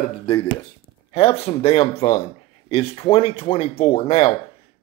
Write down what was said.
To do this. Have some damn fun. It's 2024. Now,